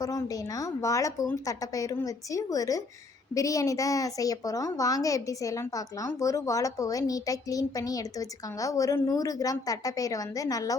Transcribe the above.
போகிறோம் அப்படின்னா வாழைப்பூவும் தட்டைப்பயிரும் வச்சு ஒரு பிரியாணி தான் செய்ய போகிறோம். வாங்க எப்படி செய்யலாம்னு பார்க்கலாம். ஒரு வாழைப்பூவை நீட்டாக க்ளீன் பண்ணி எடுத்து வச்சுக்கோங்க. ஒரு 100 கிராம் தட்டைப்பயிரை வந்து நல்லா